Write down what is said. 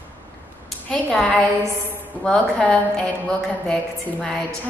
Hey guys, welcome and welcome back to my channel.